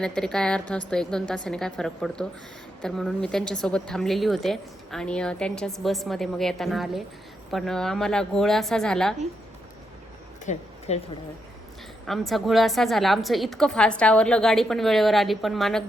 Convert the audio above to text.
तरी काय अर्थ असतो, 1-2 तासाने काय फरक पडतो. तर म्हणून मी त्यांच्यासोबत थांबलेली होते आणि त्यांच्याच बसमध्ये मग येताना आले. पण आम्हाला घोळ असा झाला, खेळ खेळ थोडा वेळ. आमचा घोळ असा झाला, आमचं इतकं फास्ट आवरलं, गाडी पण वेळेवर आली, पण मानक.